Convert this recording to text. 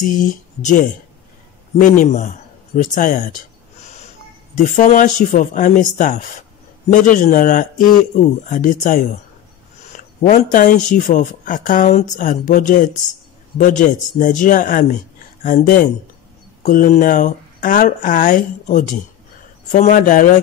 C.J. Minimah, retired. The former Chief of Army Staff, Major General A.O. Adetayo, one-time Chief of Accounts and Budget, Nigerian Army, and then Colonel R.I. Odi, former